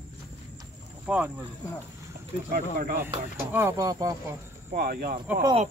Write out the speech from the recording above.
پا نہیں مطلب۔ کٹ، کٹ، آپ کٹ۔ آپ، آپ، آپ، آپ۔ پا یار، پا۔ پا۔